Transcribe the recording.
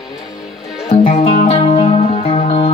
(no speech)